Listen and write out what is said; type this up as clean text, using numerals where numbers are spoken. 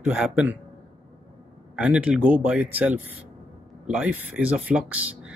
To happen, and it'll go by itself. Life is a flux.